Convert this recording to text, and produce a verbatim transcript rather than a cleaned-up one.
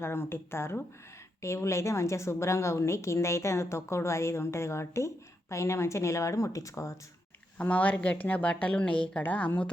ముట్టిస్తారు. Table అయితే మంచిగా శుభ్రంగా ఉన్నాయి. కింద అయితే తొక్కడు అది ఇది ఉంటది కాబట్టి పైన మంచిగా నిలబడి ముట్టించుకోవచ్చు. అమ్మవారికి కట్టిన బట్టలు ఉన్నాయి ఇక్కడ అమ్ముతూ.